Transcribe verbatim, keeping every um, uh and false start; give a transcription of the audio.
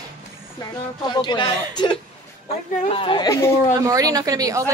No, No, probably not. I've never felt more I'm already not gonna be. Oh,